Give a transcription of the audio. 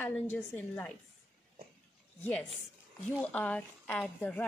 Challenges in life. Yes, you are at the right.